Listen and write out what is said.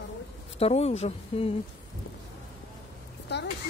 Второй уже. Второй.